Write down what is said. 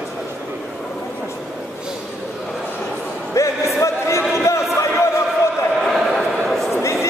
Дэн, не смотри туда, свое работай. Следи.